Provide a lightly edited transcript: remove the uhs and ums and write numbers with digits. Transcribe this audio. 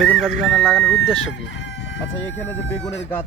বেগুন গাছগুলো লাগানোর উদ্দেশ্য কি? আচ্ছা, এখানে যে বেগুনের গাছ।